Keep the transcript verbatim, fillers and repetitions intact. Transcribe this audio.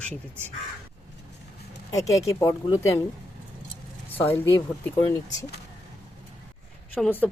বসিয়ে দিচ্ছি। একে একে পটগুলোতে আমি সয়েল দিয়ে ভর্তি করে নিচ্ছি। সমস্ত।